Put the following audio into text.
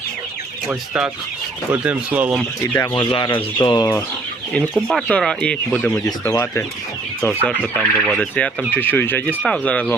Ось так. Одним словом, йдемо зараз до інкубатора і будемо діставати то все, що там виводиться. Я там чуть-чуть вже дістав, зараз вам.